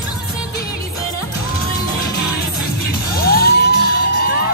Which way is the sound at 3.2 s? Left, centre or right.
Left.